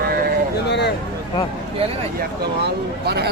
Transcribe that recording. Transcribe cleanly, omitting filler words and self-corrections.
হ্যাঁ।